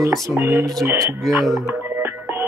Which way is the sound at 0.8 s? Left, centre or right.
Right.